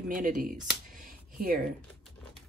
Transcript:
Communities here.